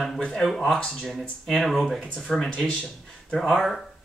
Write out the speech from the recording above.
Without oxygen, it's anaerobic, it's a fermentation. There are